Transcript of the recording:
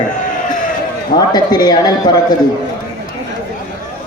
ஆட்டத்திலே அனல் பறக்குது.